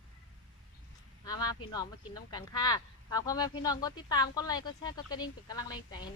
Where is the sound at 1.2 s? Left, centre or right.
Centre.